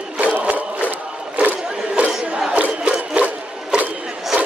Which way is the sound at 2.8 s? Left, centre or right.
Right.